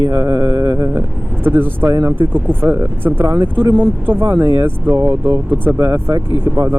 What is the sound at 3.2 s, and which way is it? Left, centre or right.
Speech, right.